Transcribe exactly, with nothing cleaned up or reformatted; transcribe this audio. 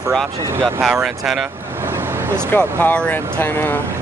For options, we got power antenna. It's got power antenna.